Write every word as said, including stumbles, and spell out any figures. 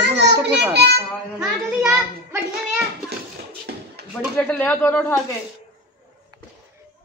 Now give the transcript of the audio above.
हाँ, जल्दी आ, बढ़िया ले। बड़ी प्लेट ले आओ दोनों उठा के।